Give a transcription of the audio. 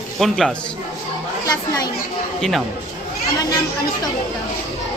কোন class? Class 9। কি নাম? আমার নাম অনুষ্কা গুপ্তা।